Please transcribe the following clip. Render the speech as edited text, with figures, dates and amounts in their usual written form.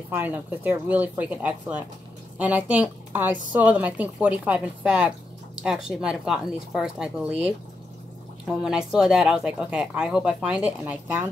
Find them because they're really freaking excellent. And I think I saw them, I think 45 and Fab actually might have gotten these first, I believe. And when I saw that, I was like, okay, I hope I find it. And I found